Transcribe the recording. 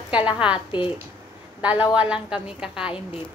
Kalahati. Dalawa lang kami kakain dito.